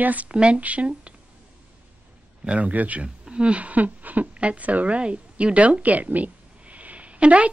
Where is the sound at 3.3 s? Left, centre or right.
Right.